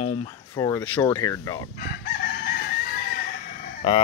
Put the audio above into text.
Home for the short-haired dog.